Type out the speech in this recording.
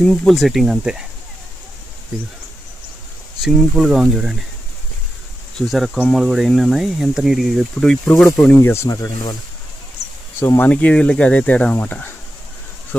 Simple setting అంతే. ఇది సింపుల్గా ఉంది చూడండి. చూసారా కొమ్మలు కూడా ఎన్ని ఉన్నాయి, ఎంత నీట్గా. ఇప్పుడు కూడా ప్రూనింగ్ చేస్తున్నారు చూడండి వాళ్ళు. సో మనకి వీళ్ళకి అదే తేడా అనమాట. సో.